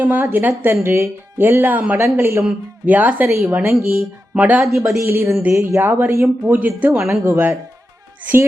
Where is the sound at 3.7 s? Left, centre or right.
Centre.